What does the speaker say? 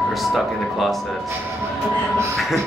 We're stuck in the closet.